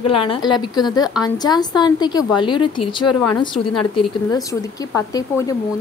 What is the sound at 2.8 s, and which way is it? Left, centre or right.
Speech, left.